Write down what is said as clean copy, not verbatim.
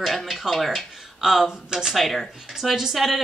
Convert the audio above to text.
And the color of the cider. So I just added